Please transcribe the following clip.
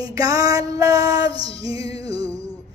God loves you.